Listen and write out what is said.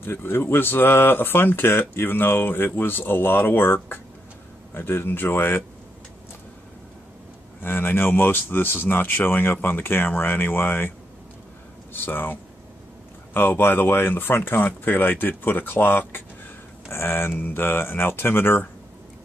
It was a fun kit, even though it was a lot of work. I did enjoy it. And I know most of this is not showing up on the camera anyway. So, oh, by the way, in the front cockpit I did put a clock and an altimeter.